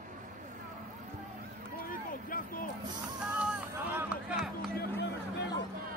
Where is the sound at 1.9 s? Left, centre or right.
Left.